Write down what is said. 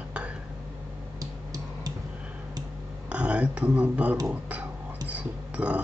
А это наоборот. Вот сюда.